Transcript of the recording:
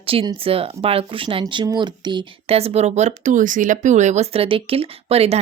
चिंच, बाळकृष्णांची मूर्ती, त्याचबरोबर तुळशीला पिवळे वस्त्र देखील परिधान.